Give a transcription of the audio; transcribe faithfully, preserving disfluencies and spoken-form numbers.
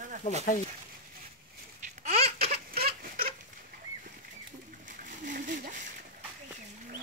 Nó mà thay.